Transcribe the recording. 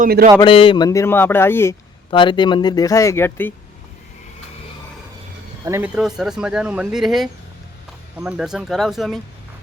તો મિત્રો, આપણે મંદિરમાં આપણે આવીએ તો આ રીતે મંદિર દેખાય ગેટથી. અને મિત્રો, સરસ મજાનું મંદિર છે, તમને દર્શન કરાવશું અમે.